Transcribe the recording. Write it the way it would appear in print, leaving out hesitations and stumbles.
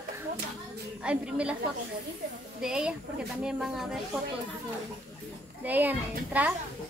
A imprimir las fotos de ellas porque también van a ver fotos de ella en la entrada.